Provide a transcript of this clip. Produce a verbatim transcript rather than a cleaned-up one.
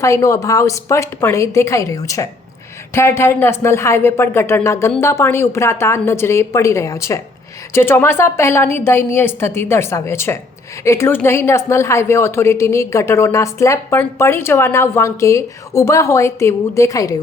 સફાઈનો અભાવ સ્પષ્ટપણે દેખાઈ રહ્યો છે. ઠેર ઠેર નેશનલ હાઈવે પર ગટરના ગંદા પાણી ઉભરાતા નજરે પડી રહ્યા છે, જે ચોમાસા પહેલાની દયનીય સ્થિતિ દર્શાવે છે. એટલું જ નહીં, નેશનલ હાઈવે ઓથોરિટીની ગટરોના સ્લેબ પણ પડી જવાના વાંકે ઊભા હોય તેવું દેખાઈ રહ્યું.